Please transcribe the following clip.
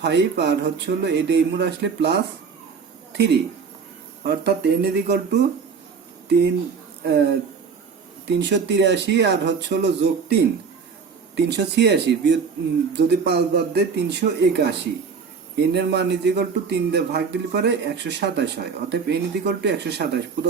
5 আর হচ্ছে হলো এটা এই মোড় আসলে +3, অর্থাৎ N is equal to 383 আর হচ্ছে হলো যোগ 3, 386, যদি 5 বাদ দেয় 381। এন এর মান is equal to 3 দিয়ে ভাগ দিলে পরে 127 হয়, অতএব N is equal to 127।